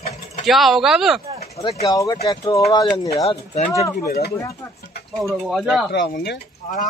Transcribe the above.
क्या होगा अब? अरे क्या होगा, ट्रैक्टर और आ जाएंगे यार, टेंशन क्यों ले रहा तू? ट्रैक्टर आएंगे।